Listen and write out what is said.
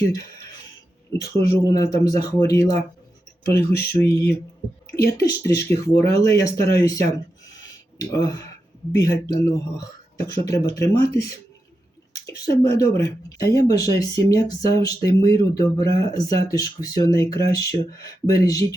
Схожу, вона там захворіла, пригощу її. Я теж трішки хвора, але я стараюся бігати на ногах. Так що треба триматись, і все буде добре. А я бажаю всім, як завжди, миру, добра, затишку, всього найкращого. Бережіть.